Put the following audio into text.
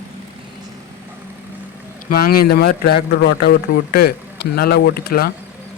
வாங்க, இந்த மாதிரி டிராக்டர் ரோட்டாவேட்டர் விட்டு நல்லா ஓட்டிக்கலாம்.